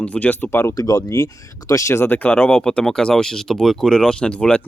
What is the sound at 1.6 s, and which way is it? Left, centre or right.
Speech, left.